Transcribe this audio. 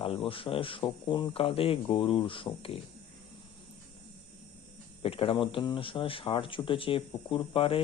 তালবস্যয় শকুন কাঁদে গরুর শোকে। পেটকাটা মধ্যাহ্নশয় ষাঁড় ছুটেছে পুকুর পাড়ে।